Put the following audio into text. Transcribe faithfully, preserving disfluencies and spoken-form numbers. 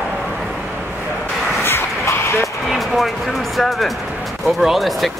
fifteen point two seven. Overall, this stick